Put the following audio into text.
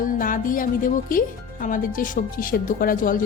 না দিয়ে আমি দেবো কি, আমাদের যে সবজি সেদ্ধ করা জল।